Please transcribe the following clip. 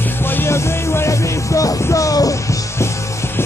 What you mean when it means no go?